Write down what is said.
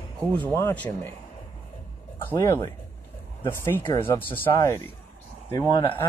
Who's watching me? Clearly, the fakers of society. They want to